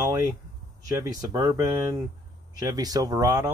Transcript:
Chevy Suburban, Chevy Silverado.